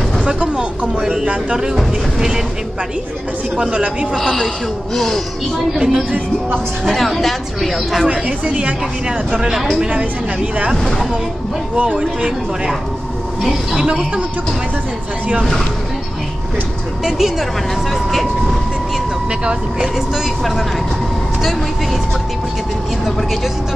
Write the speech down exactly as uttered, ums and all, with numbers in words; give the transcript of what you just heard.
Fue como, como en la Torre Eiffel en, en París, así cuando la vi fue cuando dije: "Wow". Entonces, No, that's real tower. Fue ese día que vine a la torre la primera vez en la vida, fue como: "Wow, estoy en Corea". Y me gusta mucho como esa sensación. Te entiendo, hermana, ¿sabes qué? Te entiendo. Me acabas de Eh, Estoy, perdóname, estoy muy feliz por ti porque te entiendo, porque yo siento.